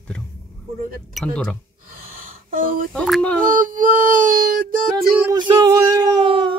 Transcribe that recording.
모르겠다. 판도라. 아, 엄마, 나 나는 무서워요.